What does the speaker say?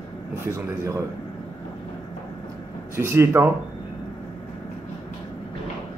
Nous faisons des erreurs. Ceci étant,